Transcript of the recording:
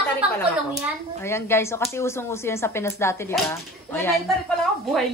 Pangkulong yan. Ayan guys, so kasi usong-uso yan sa Pinas dati, di ba? Ayan. Elementary pa lang ako, buhay.